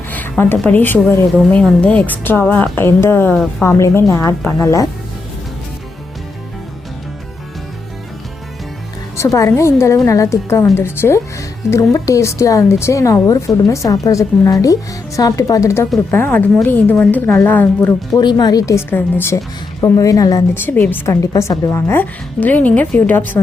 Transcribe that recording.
மற்றபடி சுகர் எதுவுமே வந்து எக்ஸ்ட்ராவாக எந்த ஃபார்ம்லேயுமே நான் ஆட் பண்ணலை. ஸோ பாருங்கள், இந்த அளவு நல்லா திக்காக வந்துருச்சு. இது ரொம்ப டேஸ்டியாக இருந்துச்சு. நான் ஒவ்வொரு ஃபுட்டுமே சாப்பிட்றதுக்கு முன்னாடி சாப்பிட்டு பார்த்துட்டு தான் கொடுப்பேன். அது மாதிரி இது வந்து நல்லா ஒரு பொரி மாதிரி டேஸ்ட்டில் இருந்துச்சு. ரொம்பவே நல்லா இருந்துச்சு. பேபிஸ் கண்டிப்பாக சாப்பிடுவாங்க. இதுலேயும் நீங்கள் ஃபியூ ட்ராப்ஸ்.